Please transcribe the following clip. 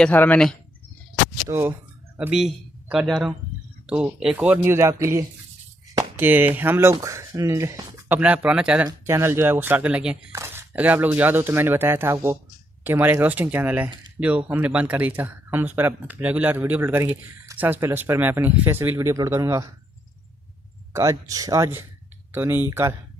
सारा मैंने तो अभी कर जा रहा हूँ। तो एक और न्यूज़ है आपके लिए कि हम लोग अपना पुराना चैनल जो है वो स्टार्ट करने लगे हैं। अगर आप लोग याद हो तो मैंने बताया था आपको कि हमारा एक रोस्टिंग चैनल है जो हमने बंद कर दिया था। हम उस पर अब regular video upload करेंगे। सबसे पहले उस पर मैं अपनी face reveal video upload करूँगा। आज तो नहीं, कल।